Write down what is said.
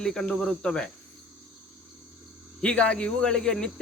ಕಂಡುಬರುತ್ತವೆ. ಹೀಗಾಗಿ ಇವುಗಳಿಗೆ ನಿತ್ಯ.